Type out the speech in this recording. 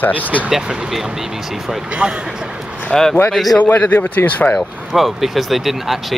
This could definitely be on BBC Three. Where did the other teams fail? Well, because they didn't actually